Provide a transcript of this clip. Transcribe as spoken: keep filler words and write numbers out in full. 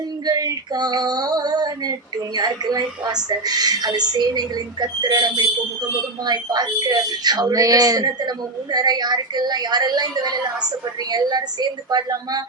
கண்கள் காணட்டும். யாருக்கெல்லாம் இப்ப ஆசை? அந்த சேனைகளின் கர்த்தரை நம்ம இப்போ முகமுகமாய் பார்க்க, அவருடைய பிரசன்னத்தை நம்ம உணர யாருக்கெல்லாம் யாரெல்லாம் இந்த வேளையில ஆசைப்படுறீங்க? எல்லாரும் சேர்ந்து பாடலாமா?